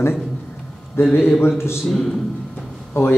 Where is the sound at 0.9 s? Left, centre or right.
Left.